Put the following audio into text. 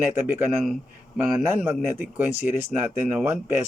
Naitabi ka ng mga non-magnetic coin series natin na 1 peso.